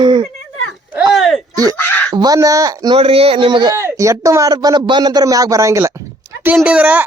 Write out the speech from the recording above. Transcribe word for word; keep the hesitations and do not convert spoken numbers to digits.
ಈ ಬನ್ನ ನೋಡ್ರಿ, ನಿಮಗೆ ಎಟ್ಟು ಮಾಡಪ್ಪನ ಬನ್ ಅಂತರ ಮ್ಯಾಗ ಬರಂಗಿಲ್ಲ. ತಿಂಡಿದ್ರ.